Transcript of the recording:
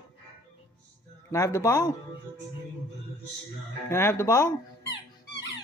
Can I have the ball? Can I have the ball?